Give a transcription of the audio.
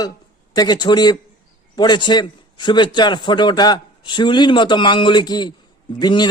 থেকে ছড়িয়ে পড়েছে শুভেচ্ছার ফটোটা শিউলির মতো মাঙ্গলিকী। বিন্নি।